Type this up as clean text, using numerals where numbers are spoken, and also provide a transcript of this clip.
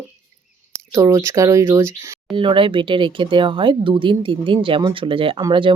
তো রোজকার ওই রোজ লোড়ায় বেটে রেখে দেওয়া হয়, দুদিন তিন দিন যেমন চলে যায়। আমরা যেমন।